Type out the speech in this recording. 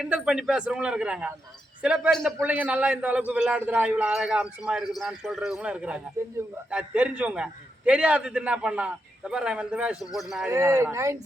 கிண்டல் பண்ணி பேசுறவங்களும் இருக்கிறாங்க. சில பேர் இந்த பிள்ளைங்க நல்லா இந்த அளவுக்கு விளையாடுதுடா, இவ்வளவு அழகா அம்சமா இருக்குதுடான்னு சொல்றவங்களும் இருக்கிறாங்க. தெரிஞ்சவங்க. அது தெரிஞ்சவங்க. தெரியாதது என்ன பண்ணா, இந்த பாரு இந்த வேஷம் போட்டு நான் ஆடி. 9.